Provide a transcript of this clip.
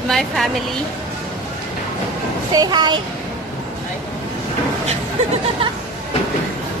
My family. Say hi. Hi.